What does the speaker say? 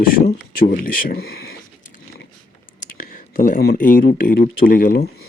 244-এ। তাহলে আমার এই রুট এই রুট চলে গেল।